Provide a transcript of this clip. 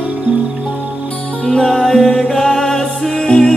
나의 가슴.